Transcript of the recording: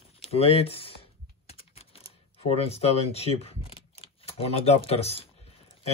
Plates for installing chip on adapters.